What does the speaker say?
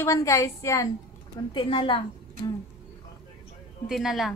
Iwan guys, yan. Kunti na lang. Kunti na lang.